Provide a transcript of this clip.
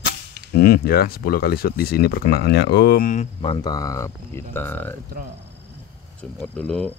Ya, 10 kali shoot di sini perkenaannya Om. Mantap. Kita zoom out dulu.